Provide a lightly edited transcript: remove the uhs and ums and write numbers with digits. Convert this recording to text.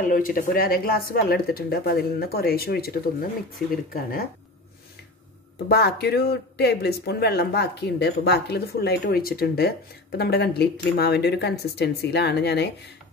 വെള്ളം ഒഴിച്ചിട്ട് അപ്പോൾ ഒരു അര ഗ്ലാസ് വെള്ളം എടുത്തിട്ടുണ്ട്. അപ്പോൾ അതിൽ നിന്ന് കുറേശ്ശെ ഒഴിച്ചിട്ട് ഇതൊന്ന് മിക്സ് ചെയ്തെടുക്കുകയാണ്. അപ്പോൾ ബാക്കിയൊരു ടേബിൾ സ്പൂൺ വെള്ളം ബാക്കിയുണ്ട്. അപ്പോൾ ബാക്കിയുള്ളത് ഫുള്ളായിട്ട് ഒഴിച്ചിട്ടുണ്ട്. അപ്പോൾ നമ്മുടെ കണ്ടില്ലേ, ഇഡ്ഡലി മാവിന്റെ ഒരു കൺസിസ്റ്റൻസിയിലാണ് ഞാൻ.